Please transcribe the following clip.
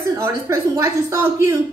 Or this person watching stalk you.